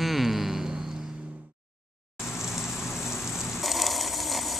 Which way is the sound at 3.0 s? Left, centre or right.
Left.